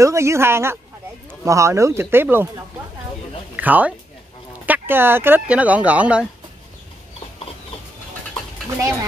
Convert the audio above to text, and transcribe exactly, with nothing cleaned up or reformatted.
Nướng ở dưới than á, mà hồi nướng trực tiếp luôn. Khỏi cắt cái đít cho nó gọn gọn thôi.